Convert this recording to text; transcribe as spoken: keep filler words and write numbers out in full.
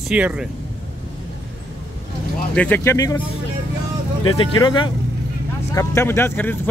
Cierre. Desde aquí, amigos, desde Quiroga, captamos de.